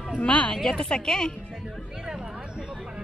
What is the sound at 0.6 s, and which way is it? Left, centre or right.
Speech, centre.